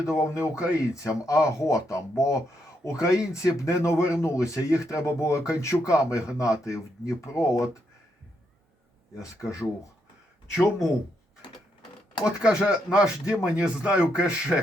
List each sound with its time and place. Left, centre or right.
0.0 s speech: left
0.5 s speech: centre
0.9 s speech: left
9.1 s speech: left
12.2 s speech: centre